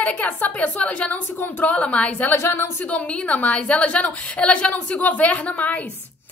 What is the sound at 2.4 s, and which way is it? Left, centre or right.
Speech, left.